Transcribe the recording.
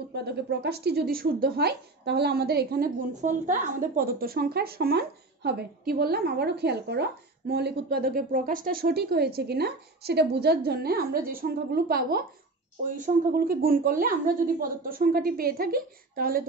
উৎপাদকের প্রকাশটি যদি শুদ্ধ হয় তাহলে আমাদের এখানে গুণফলটা আমাদের প্রদত্ত সংখ্যার সমান হবে। কি বললাম আবারও খেয়াল করো, মৌলিক উৎপাদকের প্রকাশটা সঠিক হয়েছে কিনা সেটা বোঝার জন্য আমরা যে সংখ্যাগুলো পাবো ওই সংখ্যাগুলোকে গুণ করলে আমরা যদি প্রদত্ত সংখ্যাটি পেয়ে থাকি তাহলে।